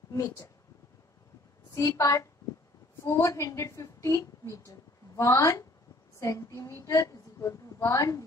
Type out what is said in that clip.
Meter. C part 450 meter. 1 centimeter is equal to 1.